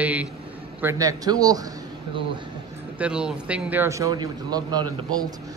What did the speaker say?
A redneck tool, that little thing there I showed you with the lug nut and the bolt.